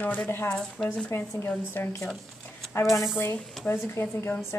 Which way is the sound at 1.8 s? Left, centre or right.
Left.